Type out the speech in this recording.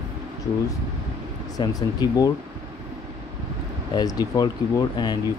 Choose Samsung keyboard as default keyboard, and you